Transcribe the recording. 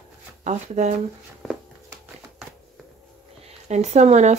of them. And someone of